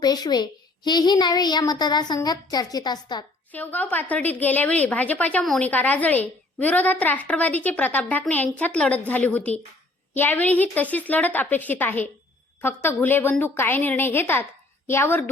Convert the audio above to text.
पेशवे हेही नावे या मतदारसंघात चर्चेत असतात. शेवगाव पाथर्डीत गेल्यावेळी भाजपाच्या मोनिका राजळे विरोधात राष्ट्रवादीचे प्रताप ढाकणे यांच्यात लढत झाली होती. यावेळीही तशीच लढत अपेक्षित आहे. फक्त घुले बंधू काय निर्णय घेतात यावर.